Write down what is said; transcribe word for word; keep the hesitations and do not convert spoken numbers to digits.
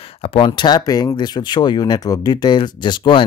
Upon tapping, this will show you network details. Just go and